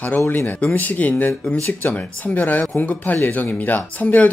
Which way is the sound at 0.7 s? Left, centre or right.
Left.